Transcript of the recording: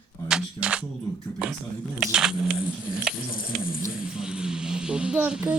Aile şikayetçi oldu. Köpeğin sahibi olduğu öğrenilen iki genç gözaltına alındı. İfadelerinin ardından Sonunda arkadaşlar.